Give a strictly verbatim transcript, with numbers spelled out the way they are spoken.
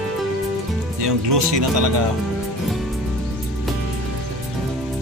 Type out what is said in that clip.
Yung glossy na talaga.